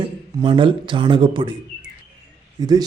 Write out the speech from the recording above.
മണൽ, ചാണകപ്പൊടി. ഇത്.